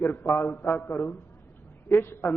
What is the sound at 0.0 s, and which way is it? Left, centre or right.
A man's voice, left.